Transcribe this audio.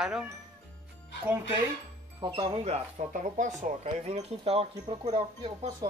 Contei, faltava um gato, faltava o Paçoca. Aí eu vim no quintal aqui procurar o Paçoca.